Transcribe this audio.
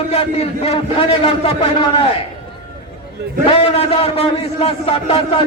तालुक्यातील देवठाणे गावचा पैलवान आहे. 2022 ला सातारचा.